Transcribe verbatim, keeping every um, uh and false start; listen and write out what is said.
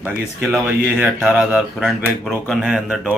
बाकी इसके अलावा ये है अट्ठारह हज़ार, front back broken है, अंदर डॉट।